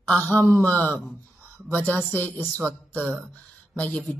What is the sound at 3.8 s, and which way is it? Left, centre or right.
Speech, centre.